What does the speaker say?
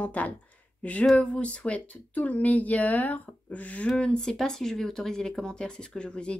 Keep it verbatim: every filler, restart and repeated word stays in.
Je vous souhaite tout le meilleur. Je ne sais pas si je vais autoriser les commentaires, c'est ce que je vous ai